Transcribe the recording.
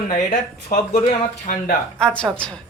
না, এটা সব গরুই আমার ঠান্ডা। আচ্ছা আচ্ছা।